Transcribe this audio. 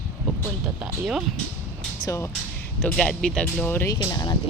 Pupunta tayo. So, to God be the glory. Kailangan natin.